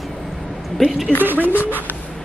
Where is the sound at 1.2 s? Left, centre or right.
Right.